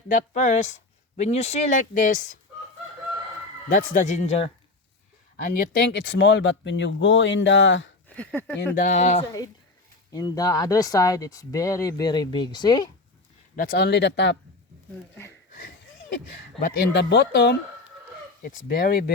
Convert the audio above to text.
That first, when you see like this, that's the ginger. And you think it's small, but when you go in the other side, it's very, very big. See? That's only the top. But in the bottom, it's very, very